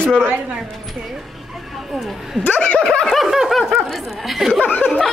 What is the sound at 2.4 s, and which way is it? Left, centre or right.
Speech, left.